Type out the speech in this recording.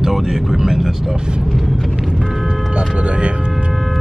All the equipment and stuff. My brother here.